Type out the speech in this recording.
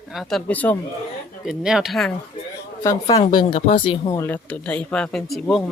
เอาท่านผู้ชมเป็นแนวทาง ฟังเบิ่งกับพ่อสิฮู้แล้วตัวใดว่าเพิ่นสิวง